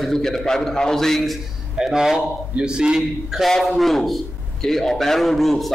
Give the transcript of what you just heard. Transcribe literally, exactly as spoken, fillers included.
You look at the private housings and all, you see curved roofs, okay, or barrel roofs.